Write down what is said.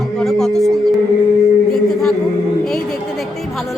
করো, কত সুন্দর দেখতে থাকো, এই দেখতে দেখতেই ভালো।